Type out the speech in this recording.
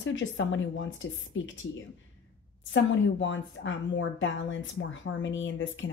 Also just someone who wants to speak to you, someone who wants more balance, more harmony in this connection.